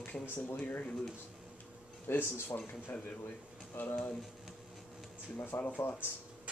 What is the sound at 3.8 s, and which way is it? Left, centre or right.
Speech, left.